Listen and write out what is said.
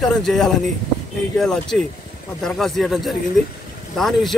చేయాలని ఇవాళ వచ్చి దరఖాస్తు చేయడం జరిగింది. దాని విషయం.